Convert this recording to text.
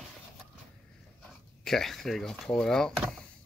Okay, there you go. Pull it out.